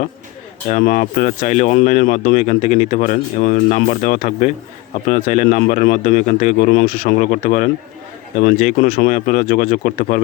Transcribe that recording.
আপনারা চাইলে অনলাইনের মাধ্যমে এখান থেকে নিতে পারেন এবং নাম্বার দেওয়া থাকবে, আপনারা চাইলে নাম্বারের মাধ্যমে এখান থেকে গরু মাংস সংগ্রহ করতে পারেন এবং যে কোনো সময় আপনারা যোগাযোগ করতে পারবেন।